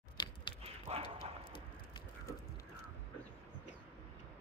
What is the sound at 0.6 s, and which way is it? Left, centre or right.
Dog, right.